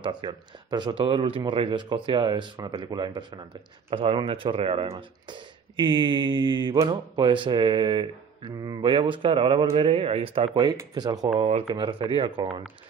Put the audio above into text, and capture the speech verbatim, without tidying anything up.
Pero sobre todo El último rey de Escocia es una película impresionante, basada en un hecho real además. Y bueno, pues eh, voy a buscar, ahora volveré, ahí está Quake, que es el juego al que me refería con